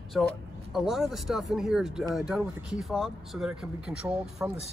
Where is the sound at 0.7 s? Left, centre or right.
Centre.